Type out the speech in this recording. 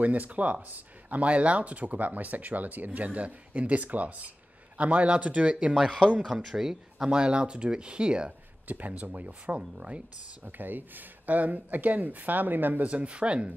In this class? Am I allowed to talk about my sexuality and gender in this class? Am I allowed to do it in my home country? Am I allowed to do it here? Depends on where you're from, right? Okay. Again, family members and friends.